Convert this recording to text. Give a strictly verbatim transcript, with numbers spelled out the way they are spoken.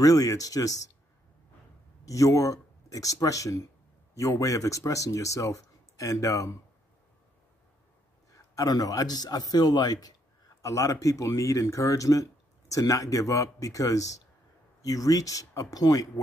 Really, it's just your expression, your way of expressing yourself. And um, I don't know. I just, I feel like a lot of people need encouragement to not give up, because you reach a point where